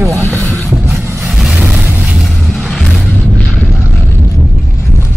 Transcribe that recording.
One.